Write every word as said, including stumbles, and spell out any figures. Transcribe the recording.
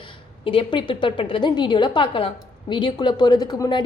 இது எப்படி ப்ரிப்பேர் பண்ணுறதுன்னு வீடியோவில் பார்க்கலாம். வீடியோக்குள்ளே போகிறதுக்கு முன்னாடி.